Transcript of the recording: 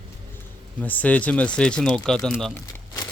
Message നോക്കാത്ത എന്താണ്?